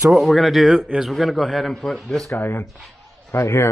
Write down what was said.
So what we're going to do is we're going to go ahead and put this guy in right here.